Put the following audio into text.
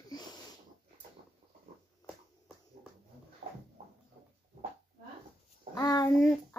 And